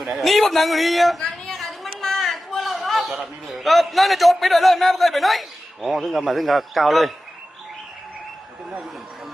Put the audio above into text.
นี่ผมนั่งอยู่นี่อะ นั่งเนี่ยค่ะที่มันมาตัวเรา ครับนั่นน่ะจอดไปได้เลยแม่ไม่เคยไปไหน อ๋อถึงกับมาถึงกับก้าวเลย